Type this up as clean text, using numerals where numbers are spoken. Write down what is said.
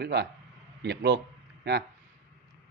Biết rồi, Nhật luôn nha.